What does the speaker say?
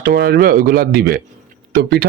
Customer আসবে ওইগুলা দিবে। তো পিঠা।